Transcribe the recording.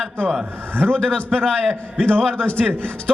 Груди розпирає від гордості.